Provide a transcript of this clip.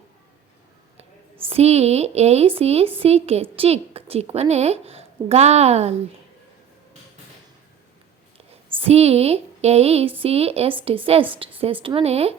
CHECK cheek, cheek মানে গাল। CHEST chest, chest মানে।